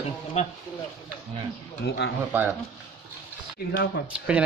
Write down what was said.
มา หมูอ่ะ ไป กินข้าวก่อน เป็น